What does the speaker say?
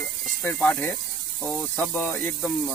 Spare part है तो सब एकदम।